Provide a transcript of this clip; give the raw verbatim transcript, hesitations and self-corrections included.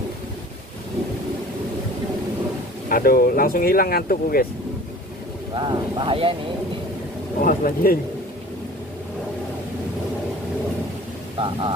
Aduh, langsung hilang ngantukku guys. Wah, bahaya nih. Awas mancing. Ah, ah.